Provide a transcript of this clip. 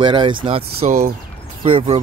Weather is not so favorable.